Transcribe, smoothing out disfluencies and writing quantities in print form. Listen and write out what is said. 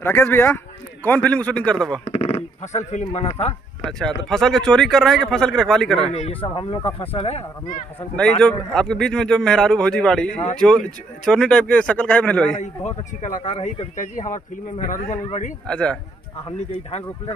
राकेश भैया, कौन फिल्म की शूटिंग कर दबो? फसल फिल्म बना था। अच्छा, तो फसल के चोरी कर रहे हैं कि फसल की रखवाली कर रहे हैं? नहीं, ये सब हम लोग का फसल है और हम लोग का फसल नहीं, जो आपके बीच में जो मेहरारू भौजी बाड़ी, जो चोरनी टाइप के शकल काहे बनल भाई? बहुत अच्छी कलाकार है कविता जी, हमारे फिल्म में मेहरारू बनल बड़ी। अच्छा, हमनी के धान रोपले।